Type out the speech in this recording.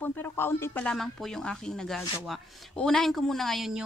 Pero kaunti pa lamang po yung aking nagagawa. Uunahin ko muna ngayon yung